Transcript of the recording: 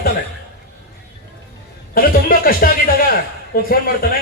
ಅದು ತುಂಬಾ ಕಷ್ಟ ಆಗಿದ್ದಾಗ ಒಂದು ಫೋನ್ ಮಾಡ್ತಾನೆ.